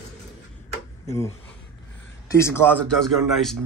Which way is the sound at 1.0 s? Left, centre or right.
Centre.